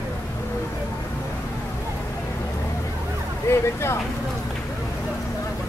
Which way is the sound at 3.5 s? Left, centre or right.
Left.